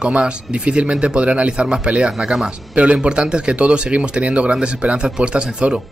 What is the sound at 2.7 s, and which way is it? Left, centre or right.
Speech, right.